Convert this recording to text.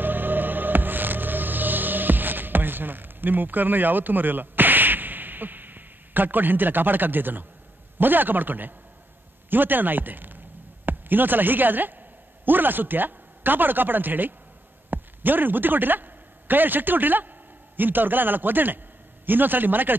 ಮಹೇಶಣ್ಣ, ನಿಮ್ಮ ಉಪಕಾರನ ಯಾವತ್ತೂ ಮರೆಯಲ್ಲ. ಕಟ್ಕೊಂಡು ಹೆಂಡತಿನ ಕಾಪಾಡಕ್ಕಾಗದೇ ಇದ್ದನು ಮದುವೆ ಯಾಕೆ ಮಾಡ್ಕೊಂಡೆ? ಇವತ್ತೇ ನಾನು ಇದ್ದೆ. ಇನ್ನೊಂದ್ಸಲ ಹೀಗೆ ಆದ್ರೆ ಊರೆಲ್ಲ ಸುತ್ಯ ಕಾಪಾಡು ಕಾಪಾಡು ಅಂತ ಹೇಳಿ. ದೇವ್ರು ನಿನ್ಗೆ ಬುದ್ಧಿ ಕೊಟ್ಟಿಲ್ಲ, ಕೈಯಲ್ಲಿ ಶಕ್ತಿ ಕೊಟ್ಟಿಲ್ಲ, ಇಂಥವ್ರಿಗೆಲ್ಲ ನಾಲ್ಕು ಒದ್ದೇನೆ. ಇನ್ನೊಂದ್ಸಲ ನಿಮ್ಮ ಮನೆ ಕಡೆ.